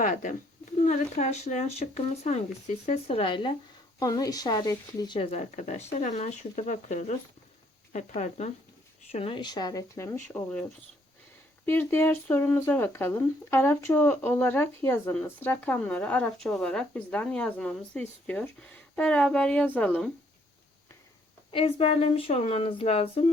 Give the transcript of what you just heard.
Badem. Bunları karşılayan şıkkımız hangisi ise sırayla onu işaretleyeceğiz arkadaşlar. Hemen şurada bakıyoruz. Ay pardon. Şunu işaretlemiş oluyoruz. Bir diğer sorumuza bakalım. Arapça olarak yazınız. Rakamları Arapça olarak bizden yazmamızı istiyor. Beraber yazalım. Ezberlemiş olmanız lazım.